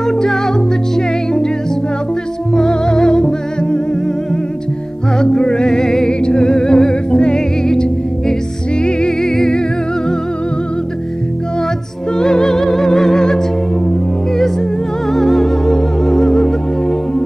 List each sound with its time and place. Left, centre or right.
0.0 s music: centre
2.5 s music: centre
5.2 s music: left
12.2 s music: centre
15.1 s music: centre